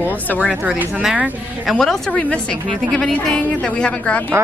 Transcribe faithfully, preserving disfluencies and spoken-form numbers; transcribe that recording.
So we're gonna throw these in there. And what else are we missing? Can you think of anything that we haven't grabbed yet?